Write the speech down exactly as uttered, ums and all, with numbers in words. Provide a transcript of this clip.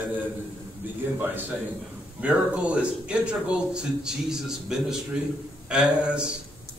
And then begin by saying, miracle is integral to Jesus' ministry as